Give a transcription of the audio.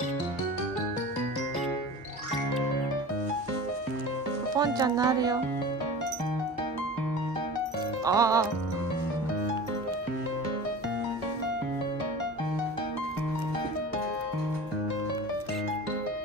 ポンちゃんのあるよ。ああ。